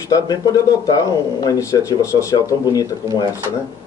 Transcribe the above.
Estado bem pode adotar uma iniciativa social tão bonita como essa, né?